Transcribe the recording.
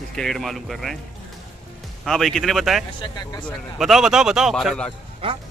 इसके रेट मालूम कर रहे हैं। हाँ भाई, कितने बताए? बताओ बताओ बताओ। 12 लाख।